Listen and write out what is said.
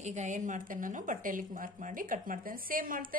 ಈಗ ಏನ್ ಮಾಡ್ತೇನೆ ನಾನು, ಬಟ್ಟೆಯಲ್ಲಿ ಮಾರ್ಕ್ ಮಾಡಿ ಕಟ್ ಮಾಡ್ತೇನೆ. ಸೇಮ್ ಮಾಡ್ತೇನೆ.